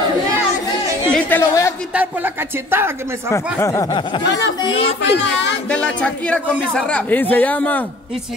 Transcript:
Y te lo voy a quitar por la cachetada que me zapaste. Yo no fui. De la Shakira con Bizarrap. ¿Y se llama? Y se